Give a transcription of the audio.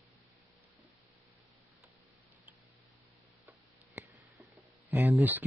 And this